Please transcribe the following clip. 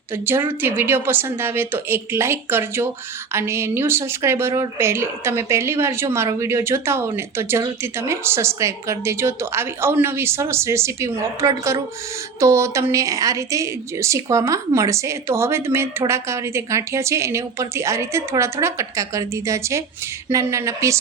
તો જરૂરથી વિડીયો પસંદ આવે તો એક લાઇક કરજો અને ન્યૂ સબસ્ક્રાઈબરો, તમે પહેલી વાર જો મારો વિડીયો જોતા હો ને, તો જરૂરથી તમે સબસ્ક્રાઈબ કરી દેજો. તો આવી અવનવી સરસ રેસીપી હું અપલોડ કરું તો તમને આ રીતે શીખવામાં મળશે. તો હવે તમે થોડાક આ રીતે ગાંઠિયા છે, એને ઉપરથી આ રીતે થોડા થોડા કટકા કરી દીધા છે, નાના નાના પીસ.